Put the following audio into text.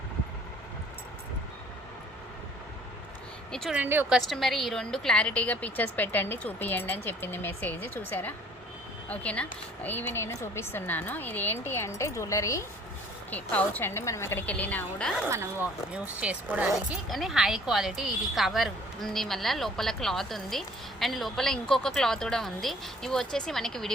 ఇది చూడండి, ఒక కస్టమర్ ఈ రెండు క్లారిటీగా పిక్చర్స్ పెట్టండి, చూపియండి అని చెప్పింది మెసేజ్. చూసారా? ఓకేనా? ఇవి నేను చూపిస్తున్నాను. ఇది ఏంటి అంటే జ్యువెలరీ పౌచ్ అండి. మనం ఎక్కడికి వెళ్ళినా కూడా మనం యూస్ చేసుకోవడానికి, కానీ హై క్వాలిటీ. ఇది కవర్ ఉంది, మళ్ళీ లోపల క్లాత్ ఉంది, అండ్ లోపల ఇంకొక క్లాత్ కూడా ఉంది. ఇవి వచ్చేసి మనకి.